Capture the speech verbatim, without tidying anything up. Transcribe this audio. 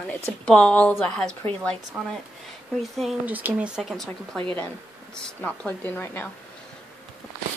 It's a ball that has pretty lights on it. Everything. Just give me a second so I can plug it in. It's not plugged in right now.